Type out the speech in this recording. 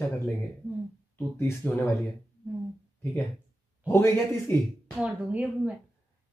कर लेंगे। तू 30 की होने वाली है, ठीक है? हो गई क्या 30 की? और दूंगी अभी मैं।